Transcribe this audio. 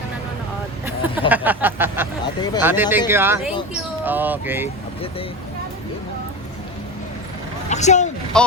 Nanonood. Ate, Ate, thank you ha. Thank you. Okay. Update eh. Action! Oh.